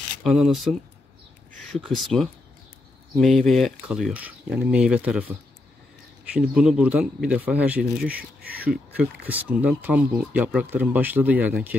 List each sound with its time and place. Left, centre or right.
0.2 s speech: centre
6.3 s speech: centre
8.1 s speech: right
9.3 s speech: centre